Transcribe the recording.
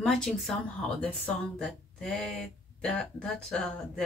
Matching somehow the song that the